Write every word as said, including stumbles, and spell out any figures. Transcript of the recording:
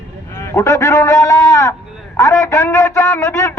कुठं फिरून राहिला? अरे, गंगेच्या नदीत.